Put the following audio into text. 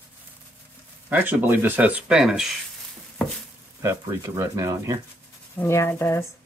I actually believe this has Spanish paprika right now in here. Yeah, it does.